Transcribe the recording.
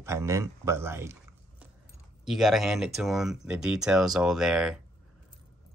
Pendant, but like, you gotta hand it to them. The details all there.